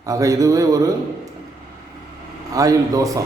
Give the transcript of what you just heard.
ஆக இதுவே ஒரு ஆயுள் தோஷம்.